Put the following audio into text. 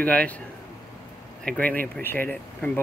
You guys, I greatly appreciate it from both.